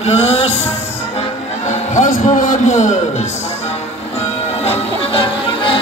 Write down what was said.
Rutgers. Husband Rutgers.